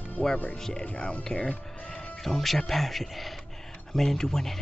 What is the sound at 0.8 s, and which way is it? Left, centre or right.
Speech, left.